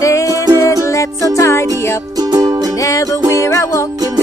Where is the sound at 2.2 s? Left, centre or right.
Right.